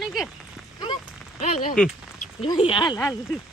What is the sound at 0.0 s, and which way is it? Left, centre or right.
Rain on surface, centre.